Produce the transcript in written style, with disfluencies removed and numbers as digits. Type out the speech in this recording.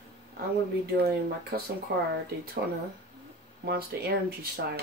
I'm going to be doing my custom car Daytona Monster Energy style.